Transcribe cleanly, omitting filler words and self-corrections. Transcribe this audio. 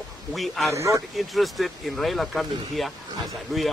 We are not interested in Raila coming here as a Luhya.